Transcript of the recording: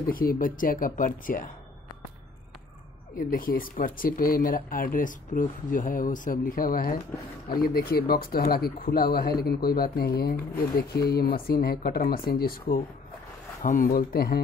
देखिए बच्चा का पर्चा, ये देखिए इस पर्चे पे मेरा एड्रेस प्रूफ जो है वो सब लिखा हुआ है। और ये देखिए बॉक्स तो हालांकि खुला हुआ है लेकिन कोई बात नहीं है। ये देखिए ये मशीन है, कटर मशीन जिसको हम बोलते हैं।